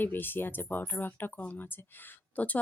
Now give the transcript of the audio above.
বেশি আছে, পরোটার ভাগটা কম আছে। তো।